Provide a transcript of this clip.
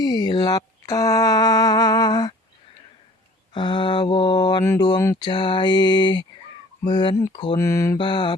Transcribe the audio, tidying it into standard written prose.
หลับตา อาวรณ์ดวงใจ เหมือนคนบ้า